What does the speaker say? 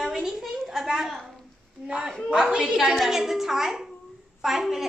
Know anything about? No. What were you doing at the time? 5 minutes.